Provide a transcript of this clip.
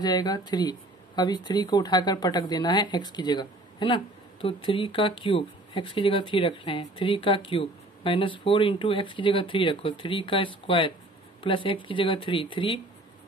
जाएगा 3। अब इस 3 को उठाकर पटक देना है x की जगह, है ना। तो 3 का क्यूब, x की जगह 3 रख रहे हैं, 3 का cube minus 4 into x की जगह 3 रखो, 3 का square plus x की जगह 3, 3।